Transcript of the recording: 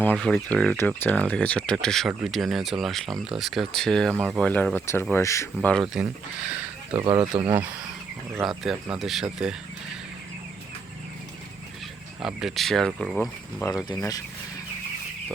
আমার Faridpur YouTube channel থেকে ছোট্ট একটা শর্ট ভিডিও নিয়ে চলে আসলাম। তো আজকে হচ্ছে আমার ব্রয়লার বাচ্চার বয়স 12 দিন। তো 12তম রাতে আপনাদের সাথে আপডেট শেয়ার করব 12 দিনের। তো।